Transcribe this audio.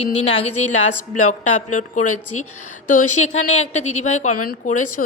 3 দিন আগে যেই লাস্ট ব্লগটা আপলোড করেছি, তো সেখানে একটা দিদিভাই কমেন্ট করেছো।